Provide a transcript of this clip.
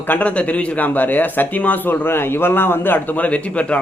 கண்டனத்தை தெரிவிச்சிருக்கான் பாரு. சத்தியமா சொல்றேன், இவெல்லாம் வந்து அடுத்த முறை வெற்றி பெற்றான்.